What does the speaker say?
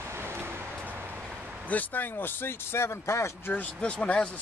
This thing will seat 7 passengers. This one has a